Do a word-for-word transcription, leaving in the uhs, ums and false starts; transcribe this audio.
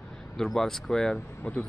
Durbar Square. Отут.